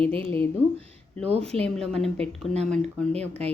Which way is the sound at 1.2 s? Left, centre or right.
Right.